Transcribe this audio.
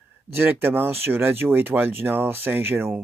Directement sur Radio Étoile du Nord Saint-Jérôme.